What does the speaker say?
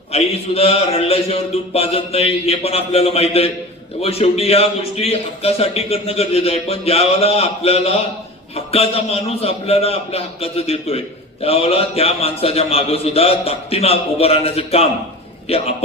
आई सुद्धा रडल्याशिवाय दूध पाजत नाही, हे पण आपल्याला माहित आहे. त्यामुळे शेवटी या गोष्टी हक्कासाठी करणं गरजेचं आहे. पण ज्यावेळेला आपल्याला हक्काचा माणूस आपल्याला आपल्या हक्काचं देतोय, त्यावेळेला त्या माणसाच्या मागं सुद्धा ताकदीनं उभं राहण्याचं काम हे आपण.